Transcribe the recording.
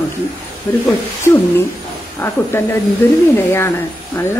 നോക്കി. ഒരു കൊച്ചുണ്ണി, ആ കുട്ടന്റെ എന്തൊരു വിനയാണ്, നല്ല.